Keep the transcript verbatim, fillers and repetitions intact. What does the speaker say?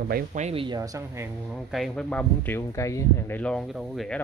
Bảy mấy bây giờ săn hàng cây phải ba bốn triệu một cây, hàng Đài Loan chứ đâu có rẻ đâu.